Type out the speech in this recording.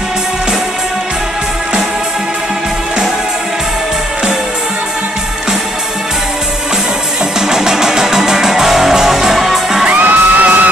(no speech)